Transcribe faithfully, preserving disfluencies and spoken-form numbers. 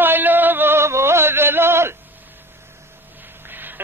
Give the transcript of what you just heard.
لو.